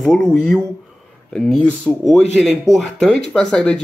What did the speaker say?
Evoluiu nisso. Hoje ele é importante para a saída de